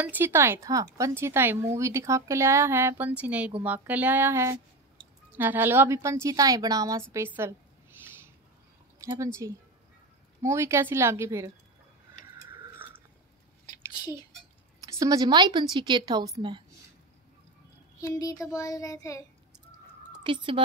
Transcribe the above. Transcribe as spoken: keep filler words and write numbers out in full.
पंछी ताई था, पंछी ताई मूवी दिखा के ले आया है, पंछी ने घुमा के ले आया है। और हलवा भी पंछी ताई बनावा स्पेशल है। पंछी मूवी कैसी लगी फिर? अच्छी। समझ में आई पंछी के था उसमें? हिंदी तो बोल रहे थे। किस?